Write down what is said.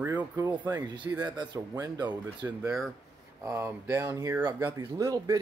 Real cool things. You see that? That's a window that's in there. Down here, I've got these little bitty